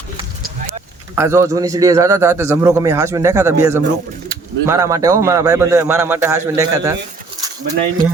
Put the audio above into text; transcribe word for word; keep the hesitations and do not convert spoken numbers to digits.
આ જો જૂની સીડીએ જતા હતા તો જમરૂક અમે હાસવીને દેખાતા, બે જમરૂક મારા માટે હો, મારા ભાઈબંધોએ મારા માટે હાસવીને દેખાતા.